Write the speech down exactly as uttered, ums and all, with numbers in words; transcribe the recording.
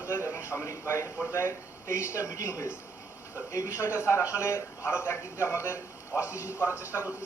এবং সামরিক বাহিনী পর্যায়ে তেইশটা মিটিং হয়েছে। তো এই বিষয়টা স্যার, আসলে ভারত একদিক দিয়ে আমাদের অস্থিতিশীল করার চেষ্টা করতেছে।